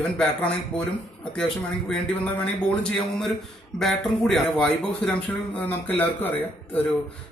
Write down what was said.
ഇവൻ ബാറ്റർ ആണെങ്കിൽ പോലും അത്യാവശ്യം വേണ്ടി വന്നാൽ വേണമെങ്കിൽ ബോളും ചെയ്യാവുന്ന ഒരു ബാറ്ററും കൂടിയാണ്. വൈഭവ് സൂര്യവംശി നമുക്ക് എല്ലാവർക്കും അറിയാം, ഒരു